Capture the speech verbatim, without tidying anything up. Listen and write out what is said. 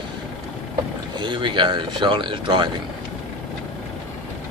And here we go, Charlotte is driving.